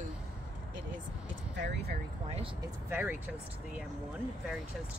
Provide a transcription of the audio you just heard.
It's very, very quiet. It's very close to the M1, very close to